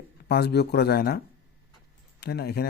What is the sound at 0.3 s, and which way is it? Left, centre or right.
Speech, left.